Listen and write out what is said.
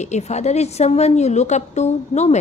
A father is someone you look up to no.